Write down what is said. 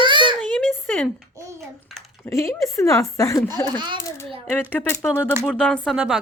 Sen iyi misin? İyiyim. İyi misin Ahsen? Evet. Evet, köpek balığı da buradan sana bak.